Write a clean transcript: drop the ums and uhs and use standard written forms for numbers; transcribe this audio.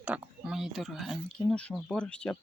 Так, мої дорогенькі, ну що, борщ я.